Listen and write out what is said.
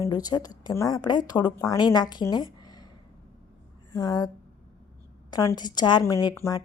માંડ્યું છે, તો તેમાં આપણે થોડું પાણી નાખીને 3થી 4 મિનિટ માટે.